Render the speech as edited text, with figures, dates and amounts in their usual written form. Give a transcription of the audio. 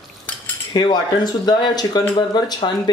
हे वाटण सुद्धा या चिकन बरोबर छानपैकी.